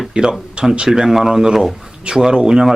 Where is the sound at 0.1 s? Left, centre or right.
Right.